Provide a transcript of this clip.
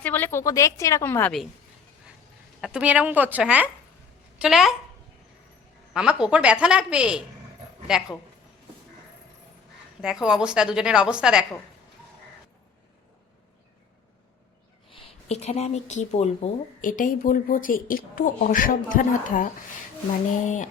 বলে কোকো দেখছে এরকম ভাবে, আর তুমি এরকম করছো। হ্যাঁ, চলে আয় মামা, কোকোর ব্যথা লাগবে। দেখো দেখো অবস্থা, দুজনের অবস্থা দেখো। এখানে আমি কি বলবো, এটাই বলবো যে একটু অসাবধানতা মানে।